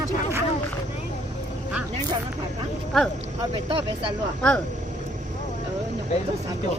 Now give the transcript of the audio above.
Peb lub 50.